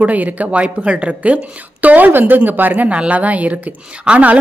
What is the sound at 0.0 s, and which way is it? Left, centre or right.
Speech, right.